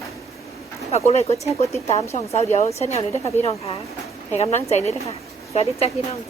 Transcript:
ฝากกดไลค์กดแชร์กดติดตามช่องสาวเดียว Channel นี้ด้วยค่ะพี่น้องค่ะให้กำลังใจนี้ด้วยค่ะสวัสดีจ้าพี่น้อง